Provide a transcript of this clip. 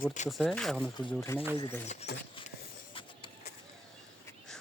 করতেছে, এখনো সূর্য উঠে নাই। এই যে দেখেন।